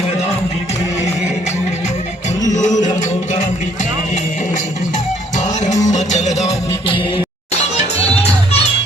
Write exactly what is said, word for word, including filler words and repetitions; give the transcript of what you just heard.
ಜಗದಾಂಬಿಕೆ, ಕೊಲ್ಲೂರ Mookambike, Maramma ಜಗದಾಂಬಿಕೆ.